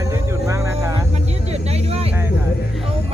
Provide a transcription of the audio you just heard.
มันยืดหยุ่นมากนะคะ มันยืดหยุ่นได้ด้วย ใช่ค่ะ โอ้